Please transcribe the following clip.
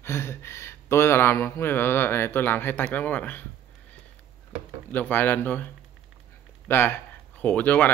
Tôi là làm không biết là này, tôi làm hay tạch lắm các bạn ạ. Được vài lần thôi. Đây, khổ chưa các bạn ạ.